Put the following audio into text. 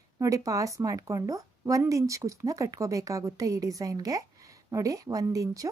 ನೋಡಿ, ಪಾಸ್ ಮಾಡಿಕೊಂಡು 1 ಇಂಚ್ ಕುಚ್ಚನ್ನ ಕಟ್ಕೋಬೇಕಾಗುತ್ತೆ ಈ ಡಿಸೈನ್ಗೆ. ನೋಡಿ, 1 ಇಂಚು.